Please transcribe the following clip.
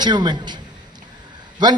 Achievement. When